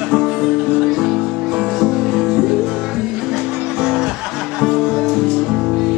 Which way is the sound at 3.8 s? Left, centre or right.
Centre.